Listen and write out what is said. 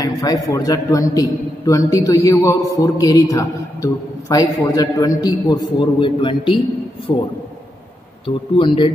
5 4 जा 20, 20 तो ये हुआ और 4 कैरी था, तो 5 4 जा 20 और 4 हुए 24, तो 200।